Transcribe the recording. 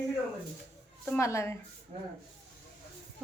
तुम्हाला.